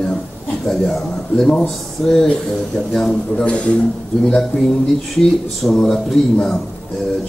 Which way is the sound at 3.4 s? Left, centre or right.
Centre.